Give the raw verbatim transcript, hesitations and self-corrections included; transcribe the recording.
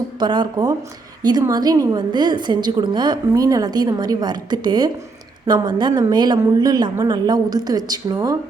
சூப்பராக இருக்கும். இது மாதிரி நீங்கள் வந்து செஞ்சு கொடுங்க. மீன் எல்லாத்தையும் இந்த மாதிரி வறுத்துட்டு நம்ம வந்து அந்த மேலே முள் இல்லாமல் நல்லா உதுத்து வச்சுக்கணும்.